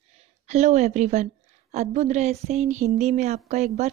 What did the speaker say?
Hello everyone, अद्भुत रहस्य इन हिंदी में आपका एक बार।